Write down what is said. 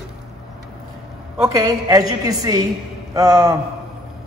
Okay, as you can see,